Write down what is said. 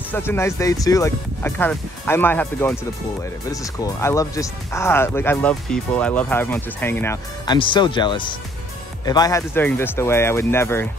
Such a nice day too. Like I might have to go into the pool later, but this is cool. I love just, like I love people. I love how everyone's just hanging out. I'm so jealous. If I had this during VistAWay, I would never